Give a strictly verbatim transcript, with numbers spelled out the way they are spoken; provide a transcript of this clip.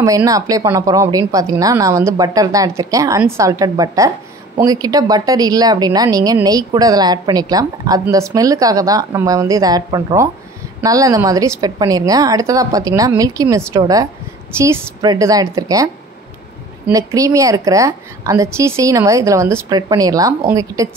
நம்ம என்ன அப்ளை பண்ண போகிறோம் அப்படின்னு பார்த்தீங்கன்னா, நான் வந்து பட்டர் தான் எடுத்திருக்கேன், அன்சால்டட் பட்டர். உங்ககிட்ட பட்டர் இல்லை அப்படின்னா நீங்கள் நெய் கூட அதில் ஆட் பண்ணிக்கலாம். அந்த ஸ்மெல்லுக்காக தான் நம்ம வந்து இதை ஆட் பண்ணுறோம். நல்லா இந்த மாதிரி ஸ்ப்ரெட் பண்ணிடுங்க. அடுத்ததாக பார்த்தீங்கன்னா மில்கி மிஸ்டோட சீஸ் ஸ்ப்ரெட்டு தான் எடுத்திருக்கேன். இந்த க்ரீமியாக இருக்கிற அந்த சீஸையும் நம்ம இதில் வந்து ஸ்ப்ரெட் பண்ணிடலாம். உங்ககிட்ட.